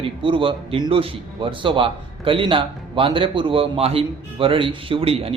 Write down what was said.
पूर्व, दिंडोशी, वर्सोवा, कलिना, वांद्रे पूर्व, माहीम, वरळी, शिवडी आणि